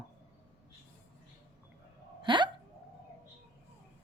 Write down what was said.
হ্যাঁ।